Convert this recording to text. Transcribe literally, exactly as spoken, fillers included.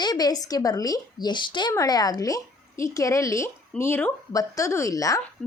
ಬೇಸಿಗೆ ಬರಲಿ, ಎಷ್ಟೇ ಮಳೆ ಆಗಲಿ, ಈ ಕೆರೆಯಲ್ಲಿ ನೀರು ಬತ್ತೋದು ಇಲ್ಲ.